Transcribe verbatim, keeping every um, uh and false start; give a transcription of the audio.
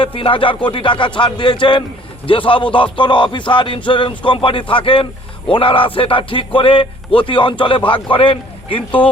তিন হাজার কোটি টাকা ছাড় দিয়েছেন। যেসব ঊর্ধ্বতন officer insurance company থাকেন, ওনারা সেটা ঠিক করে প্রতি অঞ্চলে ভাগ করেন, কিন্তু।